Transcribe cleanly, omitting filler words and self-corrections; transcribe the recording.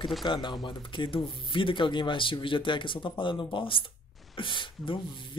Do canal, mano. Porque duvido que alguém vai assistir o vídeo até aqui, só tá falando bosta. Duvido.